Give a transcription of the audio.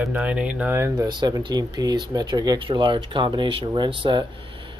989, the 17-piece metric extra large combination wrench set.